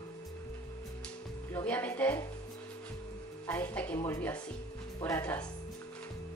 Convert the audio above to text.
Lo voy a meter a esta que envolvió así, por atrás.